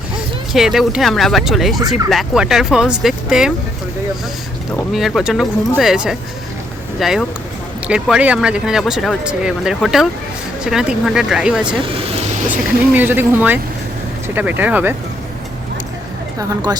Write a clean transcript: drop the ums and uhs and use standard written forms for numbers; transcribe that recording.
খেয়ে দিয়ে উঠে আমরা আবার চলে এসেছি black water false দেখতে। তো মেয়ের প্রচণ্ড ঘুম পেয়েছে। যাই হোক, এরপরেই আমরা যেখানে যাবো সেটা হচ্ছে আমাদের হোটেল। সেখানে 3 ঘন্টা ড্রাইভ আছে, তো সেখানেই মেয়ে যদি ঘুমায় সেটা বেটার হবে। তো এখন।